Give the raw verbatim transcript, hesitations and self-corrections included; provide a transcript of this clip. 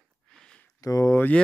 तो ये।